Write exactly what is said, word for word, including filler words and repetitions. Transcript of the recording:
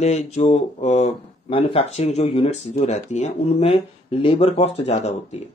जो मैन्युफैक्चरिंग जो यूनिट्स जो रहती हैं उनमें लेबर कॉस्ट ज़्यादा होती है।